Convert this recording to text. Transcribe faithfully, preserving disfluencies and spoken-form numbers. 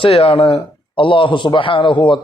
ചർച്ചയാണ് അള്ളാഹു സുബ്ഹാനഹു.